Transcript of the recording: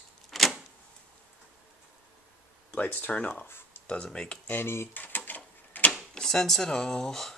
Lights turn off. Doesn't make any sense at all.